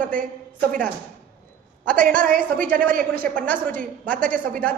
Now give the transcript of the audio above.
करते संविधान. आता येणार आहे 26 जानेवारी 1950 रोजी भारताचे संविधान.